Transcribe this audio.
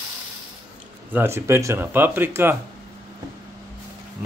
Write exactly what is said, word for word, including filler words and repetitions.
Znači pečena paprika.